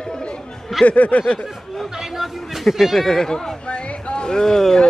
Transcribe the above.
I didn't know if you were going to share. Right.